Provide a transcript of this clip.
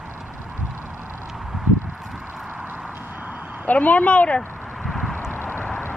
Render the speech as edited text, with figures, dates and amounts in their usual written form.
A little more motor.